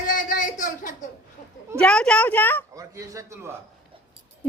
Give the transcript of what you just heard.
যাও যাও যাও। আবার কি শাক তুলবা?